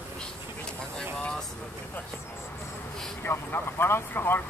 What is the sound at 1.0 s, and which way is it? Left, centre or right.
Vehicle, centre.